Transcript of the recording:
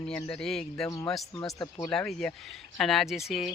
અંદર એકદમ મસ્ત મસ્ત ફૂલ આવી ગયા. અને આજે છે.